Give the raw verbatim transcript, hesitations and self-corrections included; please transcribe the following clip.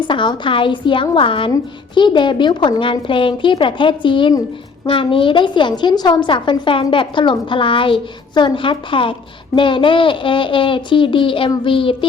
สาวไทยเสียงหวาน ที่เดบิวต์ผลงานเพลงที่ประเทศจีน งานนี้ได้เสียงชื่นชมจากแฟนๆ แบบถล่มทลายจนแฮชแท็กเนเน่ เอ เอ ที ดี เอ็ม วี